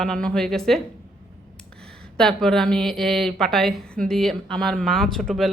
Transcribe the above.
বানানো হয়ে গেছে। তারপর আমি এই পাটায় দিয়ে আমার মা ছোটোবেলা।